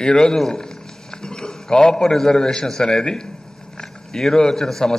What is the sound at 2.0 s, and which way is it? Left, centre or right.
A man's voice, centre.